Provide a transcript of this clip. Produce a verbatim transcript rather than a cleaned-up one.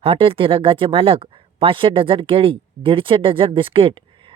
Hotel तिरंगाचे मालक पाचशे dozen केळी, दीडशे डझन बिस्किट.